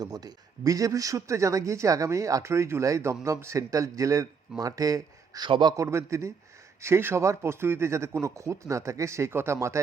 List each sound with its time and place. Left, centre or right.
0.0 s speech: right
5.4 s a man's voice: right
5.7 s speech: right